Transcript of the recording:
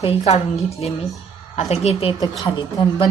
काढून घेतले मी. आता घेते तर खाली.